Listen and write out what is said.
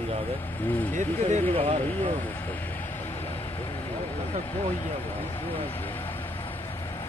खेत के देख रहा है। वो ही है वो।